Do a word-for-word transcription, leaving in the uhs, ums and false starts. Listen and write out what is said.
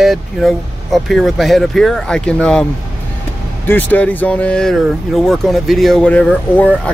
You know, up here with my head up here, I can um, do studies on it, or, you know, work on it, video, whatever, or I